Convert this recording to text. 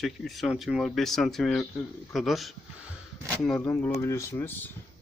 3 santim var, 5 santime kadar bunlardan bulabilirsiniz.